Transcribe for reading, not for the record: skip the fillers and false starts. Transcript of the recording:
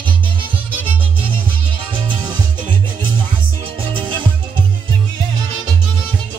No que me den espacio, me muevo por donde quiera.